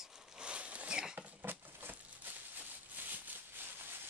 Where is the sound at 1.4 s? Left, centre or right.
Right.